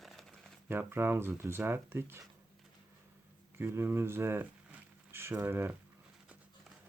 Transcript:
Yaprağımızı düzelttik. Gülümüze şöyle.